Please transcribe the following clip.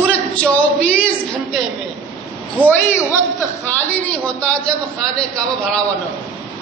पूरे 24 घंटे में कोई वक्त खाली नहीं होता जब खाने काबा भरा हुआ न हो।